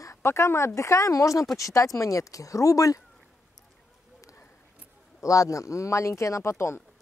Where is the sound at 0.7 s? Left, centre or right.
Left.